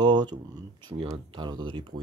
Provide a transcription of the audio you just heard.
좀 중요한 단어들이 보이.